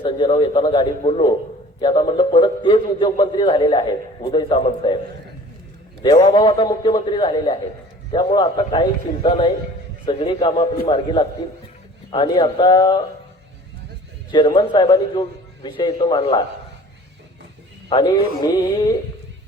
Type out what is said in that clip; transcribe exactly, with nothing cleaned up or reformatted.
संजय राव येताना गाडीत बोललो की आता म्हटलं परत तेच उद्योगमंत्री झालेले आहेत उदय सामंत साहेब, देवाभाऊ आता मुख्यमंत्री झालेले आहेत. त्यामुळं आता काही चिंता नाही, सगळी कामं आपली मार्गी लागतील. आणि आता चेअरमन साहेबांनी जो विषय इथं मांडला आणि मीही.